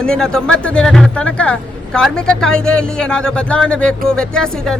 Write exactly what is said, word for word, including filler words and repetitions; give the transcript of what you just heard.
ಮುಂದಿನ ತೊಂಬತ್ತು ದಿನಗಳ ತನಕ ಕಾರ್ಮಿಕ ಕಾಯ್ದೆಯಲ್ಲಿ ಏನಾದರೂ ಬದಲಾವಣೆ ಬೇಕು, ವ್ಯತ್ಯಾಸ ಇದೆ.